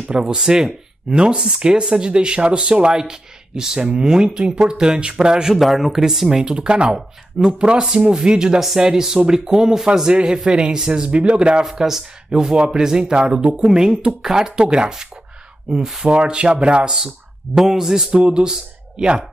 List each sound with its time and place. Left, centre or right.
0.3 s speech: centre
1.1 s speech: right
5.6 s speech: centre
6.4 s speech: right
11.8 s speech: centre
16.1 s speech: right